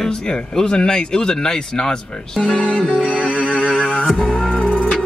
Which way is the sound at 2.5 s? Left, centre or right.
Left.